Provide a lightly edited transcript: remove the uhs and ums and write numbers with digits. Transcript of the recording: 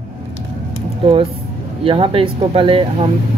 तो यहाँ पे इसको पहले हम